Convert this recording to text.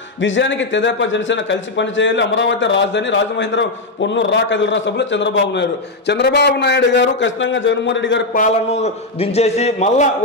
విజయానికి తెదేపా జనసేన కలిసి పనిచేయాలి. అమరావతి రాజధాని రాజమహేంద్ర పొన్నూరు రా కదిలిరా సభలో చంద్రబాబు నాయుడు గారు ఖచ్చితంగా జగన్మోహన్ రెడ్డి గారి పాలనను దించేసి మళ్ళా.